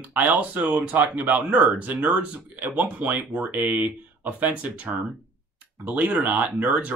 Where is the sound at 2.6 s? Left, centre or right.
Right.